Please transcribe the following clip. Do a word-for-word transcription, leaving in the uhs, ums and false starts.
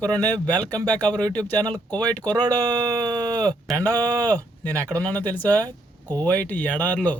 కుర్రోనే. Welcome back our YouTube channel Kuwait కుర్రోడు. రెండో నేను ఎక్కడున్నానో తెలుసా? కువైట్ ఎడార్లో.